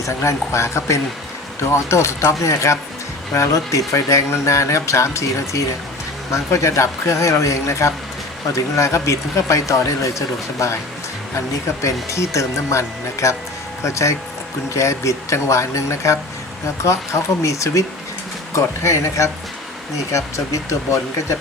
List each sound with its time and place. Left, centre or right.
0.0 s speech: left